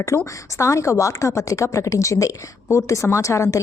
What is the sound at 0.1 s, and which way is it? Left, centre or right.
A woman's voice, left.